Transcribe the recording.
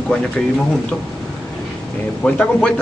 Años que vivimos juntos, puerta con puerta.